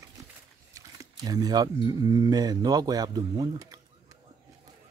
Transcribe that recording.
É a menor goiaba do mundo.